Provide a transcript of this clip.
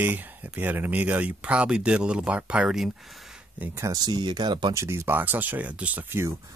If you had an Amiga, you probably did a little pirating. And you kind of see you got a bunch of these boxes. I'll show you just a few.